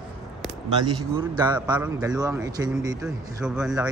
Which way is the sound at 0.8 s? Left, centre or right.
Centre.